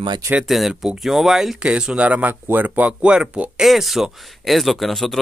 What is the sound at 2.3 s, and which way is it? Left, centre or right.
Speech, right.